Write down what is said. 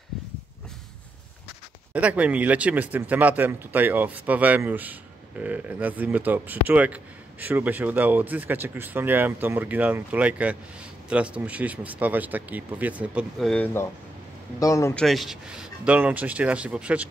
No i tak, moi mili, lecimy z tym tematem. Tutaj o, wspawałem już, nazwijmy to, przyczółek. Śrubę się udało odzyskać, jak już wspomniałem, tą oryginalną tulejkę. Teraz tu musieliśmy wspawać taki, powiedzmy, no, dolną część tej naszej poprzeczki.